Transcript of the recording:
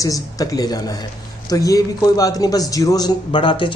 तक ले जाना है। तो ये भी कोई बात नहीं, बस जीरोज बढ़ाते।